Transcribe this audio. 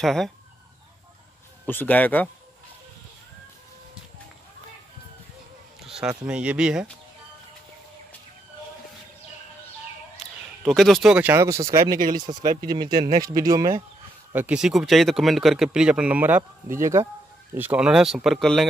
अच्छा है उस गाय का। तो साथ में ये भी है। तो ओके दोस्तों, अगर चैनल को सब्सक्राइब नहीं किया जल्दी सब्सक्राइब कीजिए। मिलते हैं नेक्स्ट वीडियो में। और किसी को भी चाहिए तो कमेंट करके प्लीज़ अपना नंबर आप दीजिएगा, जिसका ऑनर है संपर्क कर लेंगे।